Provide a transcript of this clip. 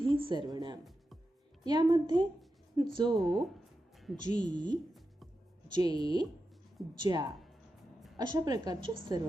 सर्वनाम. यामध्ये जो, जी, जे, ज्या अशा प्रकारचे सर्व.